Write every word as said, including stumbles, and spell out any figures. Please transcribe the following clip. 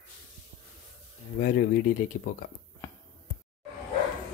വരൂ, വീഡിയോയിലേക്ക് പോകാം.